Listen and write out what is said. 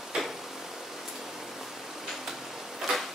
(no speech)